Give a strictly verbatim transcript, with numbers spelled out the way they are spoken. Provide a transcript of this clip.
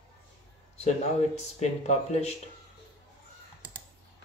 So now it's been published.